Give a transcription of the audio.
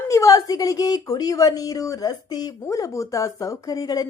ನಿವಾಸಿಗಳಿಗೆ ಕುಡಿಯುವ ನೀರು, ರಸ್ತೆ, ಮೂಲಭೂತ ಸೌಕರ್ಯಗಳನ್ನು.